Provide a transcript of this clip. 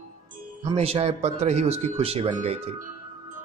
हमेशा ये पत्र ही उसकी खुशी बन गई थी।